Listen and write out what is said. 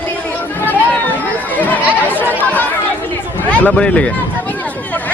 ಎಲ್ಲ ಬನ್ನಿ ಇಲ್ಲಿಗೆ.